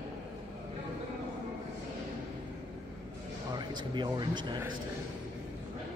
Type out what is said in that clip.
I reckon it's going to be orange next.